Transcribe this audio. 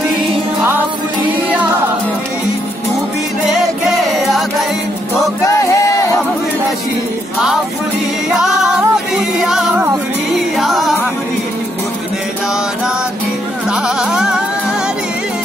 आफरी आफरी, तू भी देखे अगर तो कहे हम नशी। आफरी आफरी आफरी आफरी, उसने नाना की तारी।